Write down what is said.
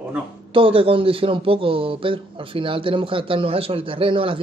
No? Todo te condiciona un poco, Pedro. Al final tenemos que adaptarnos a eso, al terreno, a las